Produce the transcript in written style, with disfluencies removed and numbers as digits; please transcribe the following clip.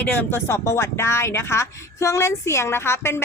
เดิมตรวจสอบประวัติได้นะคะ เครื่องเล่นเสียงนะคะเป็น